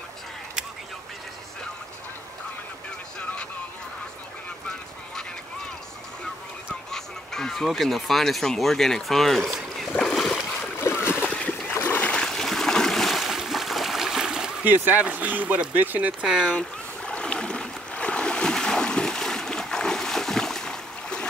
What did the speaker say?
I'm smoking the finest from organic farms. He a savage to you, but a bitch in the town.